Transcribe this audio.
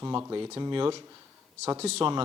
Sunmakla yetinmiyor, satış sonrası.